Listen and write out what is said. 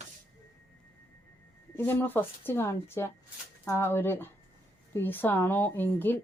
ഇത് നമ്മൾ ഫസ്റ്റ് കാണിച്ച ആ ഒരു പീസാണോ എങ്കിൽ.